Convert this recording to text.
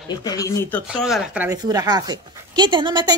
Este Dinito todas las travesuras hace. Quítese, no me está.